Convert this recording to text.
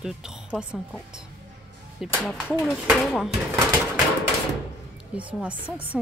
De 3,50. Des plats pour le four. Ils sont à 5,50.